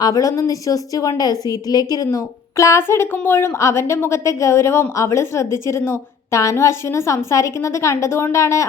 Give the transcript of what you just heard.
അവളൊന്ന് നിശ്വസിച്ചുകൊണ്ട് സീറ്റിലേക്കിരുന്നു. ക്ലാസ് എടുക്കുമ്പോഴും അവന്റെ മുഖത്തെ ഗൗരവം അവള് ശ്രദ്ധിച്ചിരുന്നു. താനും അശ്വിനും സംസാരിക്കുന്നത് കണ്ടതുകൊണ്ടാണ്.